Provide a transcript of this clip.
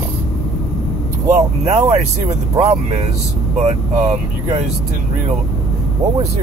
Well, now I see what the problem is, but you guys didn't read. What was the